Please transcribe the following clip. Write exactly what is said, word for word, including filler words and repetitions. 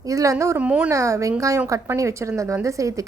இதில் வந்து ஒரு மூணு வெங்காயம் கட் பண்ணி வச்சுருந்தது வந்து சேர்த்து.